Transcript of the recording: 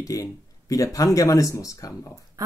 Ideen wie der Pangermanismus kamen auf.